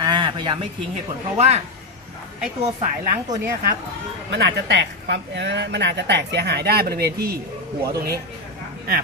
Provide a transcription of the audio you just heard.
พยายามไม่ทิ้งเหตุผลเพราะว่า ไอตัวสายล้างตัวนี้ครับมันอาจจะแตก เสียหายได้บริเวณที่หัวตรงนี้